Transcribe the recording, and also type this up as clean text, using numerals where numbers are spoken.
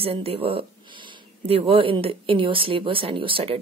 They were in your syllabus and you studied.